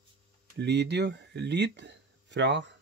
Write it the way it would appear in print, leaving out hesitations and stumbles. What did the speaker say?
Lyd fra.